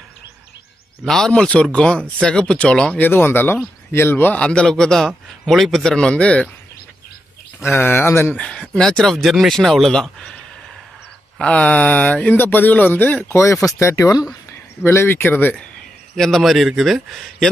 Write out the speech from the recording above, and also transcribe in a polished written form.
Normal சொர்க்கம், சிகப்பு சோளம் எது வந்தாலும் இயல்பாக அந்தளவுக்கு தான் முளைப்பு திறன் வந்து அந்த nature of germination அவ்வளோதான். இந்த பதிவில் வந்து கோஎஃப்எஸ் 31 விளைவிக்கிறது எந்த மாதிரி இருக்குது.